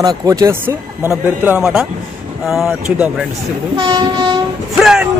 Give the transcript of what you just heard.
మన కోచెస్, మన బెర్తులు అనమాట. చూద్దాం ఫ్రెండ్స్ ఇప్పుడు. ఫ్రెండ్స్.